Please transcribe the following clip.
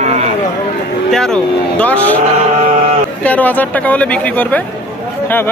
13, 10, 13,000 টাকা হলে বিক্রি করবে। হ্যাঁ।